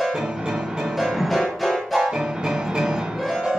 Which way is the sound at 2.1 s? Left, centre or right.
Centre.